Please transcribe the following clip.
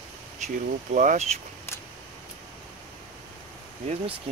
Tirou o plástico. Mesmo esquema.